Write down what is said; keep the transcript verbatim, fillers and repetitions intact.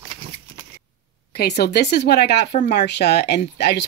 Okay, so this is what I got from Marsha, and I just